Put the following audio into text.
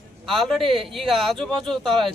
Already ಈಗ ಆಜು ಬಾಜು.